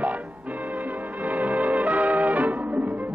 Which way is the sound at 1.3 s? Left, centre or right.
Right.